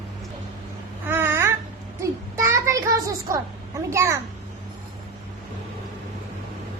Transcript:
তুই তাড়াতাড়ি খাওয়া শেষ কর, আমি গেলাম।